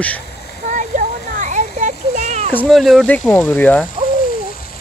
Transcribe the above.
Hayır, ona ördekler. Kızım öyle ördek mi olur ya? Oo.